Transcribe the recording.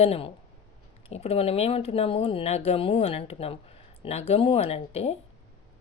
గగనము. ఇప్పుడు మనం ఏమంటున్నాము? నగము అని అంటున్నాము. నగము అని అంటే